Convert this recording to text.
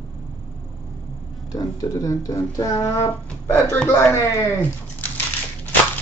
Dun, dun, dun, dun, dun. Patrik Laine.